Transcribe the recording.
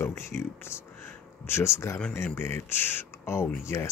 So cute. Just got them in, bitch. Oh, yes.